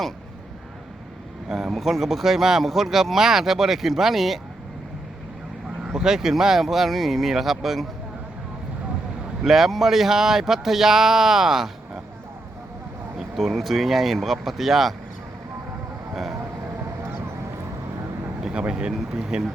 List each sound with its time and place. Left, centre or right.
1.5 s speech: centre
5.9 s speech: centre
9.4 s speech: centre
13.1 s speech: centre
18.7 s speech: centre